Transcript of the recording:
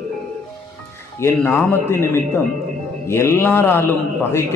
என் நாமத்தின் நிமித்தம் எல்லாராலும் பகைக்க.